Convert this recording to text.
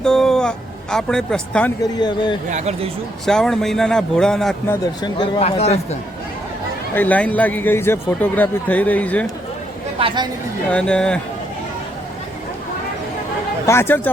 તો આપણે પ્રસ્થાન કરીએ હવે. આગળ જઈશું. શ્રાવણ મહિનાના ભોળાનાથના દર્શન કરવા માટે. અહીં લાઈન લાગી ગઈ છે, ફોટોગ્રાફી થઈ રહી છે અને પાછળ.